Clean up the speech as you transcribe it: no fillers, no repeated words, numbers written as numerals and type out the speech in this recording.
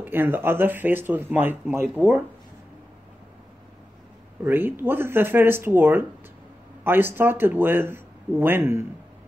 In the other face to my board. Read. What is the first word? I started with when.